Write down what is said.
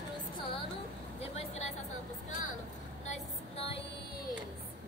Nos canos, depois que nós passamos pros canos, nós.